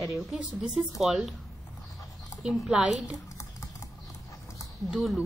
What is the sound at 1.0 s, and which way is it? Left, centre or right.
Speech, centre.